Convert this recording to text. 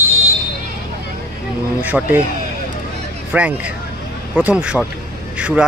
শটে ফ্র্যাঙ্ক, প্রথম শট। সুরাজ।